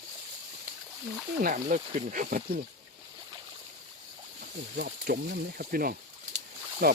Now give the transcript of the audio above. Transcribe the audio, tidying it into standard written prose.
น้ำเลิกขึ้นครับที่นี่ รอบจมน้ำนี่ครับพี่น้อง รอบ